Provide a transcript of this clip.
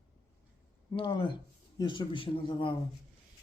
No ale jeszcze by się nadawały.